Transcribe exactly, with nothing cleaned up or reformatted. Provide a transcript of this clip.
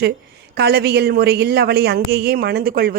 களவியல் முறையில் அவளை அங்கேயே மணந்து கொள்வது.